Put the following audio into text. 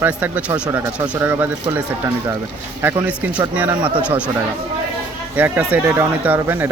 Price থাকবে 600 টাকা। 600 টাকা বাজেট করলে সেটটা নিতে পারবেন। এখন স্ক্রিনশট নিয়ে নেন, মাত্র 600 টাকা। এই একটা সেট, এটাও নিতে পারবেন। এটা।